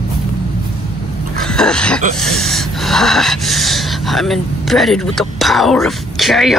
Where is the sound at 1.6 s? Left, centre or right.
Centre.